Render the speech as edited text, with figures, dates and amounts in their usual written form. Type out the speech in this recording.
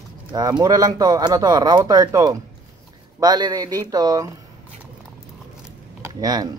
Mura lang to. Ano to? Router to. Bali dito. Yan.